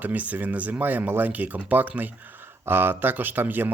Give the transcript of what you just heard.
Місця він не займає, маленький, компактний. А також там є.